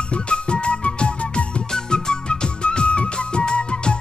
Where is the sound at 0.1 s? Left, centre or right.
Left.